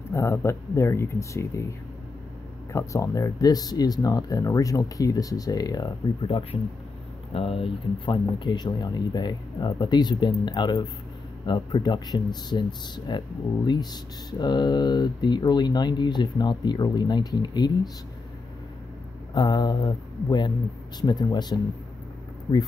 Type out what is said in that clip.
But there you can see the cuts on there. This is not an original key. This is a reproduction. You can find them occasionally on eBay. But these have been out of production since at least the early 90s, if not the early 1980s, when Smith & Wesson